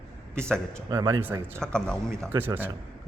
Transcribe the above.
비싸겠죠. 네, 많이 비싸겠죠. 차값 나옵니다. 그렇죠, 그렇죠. 예.